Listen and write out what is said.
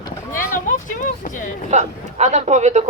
Nie no, mówcie, mówcie. Adam powie dokładnie.